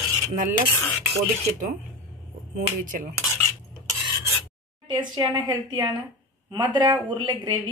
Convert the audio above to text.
நல்லா கொதிக்கட்டும், மூடி வச்சிடலாம். டேஸ்டியான ஹெல்த்தியான மதுரா உருளை கிரேவி.